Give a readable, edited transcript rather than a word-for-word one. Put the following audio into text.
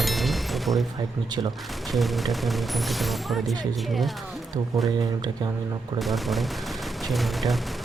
Enemy উপরে fight নিচ্ছিল, সেই এনিমিটাকে আমি এখান থেকে নক করে দিই সেই সুযোগে। তো উপরের এনিমিটাকে আমি নক করে দেওয়ার পরে সেই এনিমিটা।